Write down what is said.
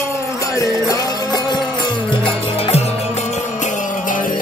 Hare Rama, Rama Rama, Hare.